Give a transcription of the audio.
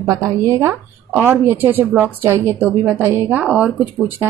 बताइएगा, और भी अच्छे अच्छे ब्लॉग्स चाहिए तो भी बताइएगा, और कुछ पूछना।